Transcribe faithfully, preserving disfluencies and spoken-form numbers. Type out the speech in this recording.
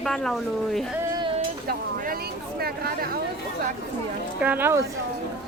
บ้านเราเลย Mehr links, mehr geradeaus, sagt mir. Geradeaus.